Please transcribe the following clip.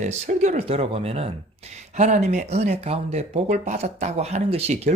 설교를 들어보면은 하나님의 은혜 가운데 복을 받았다고 하는 것이.